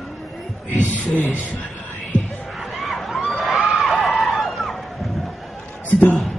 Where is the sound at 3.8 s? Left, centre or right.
Centre.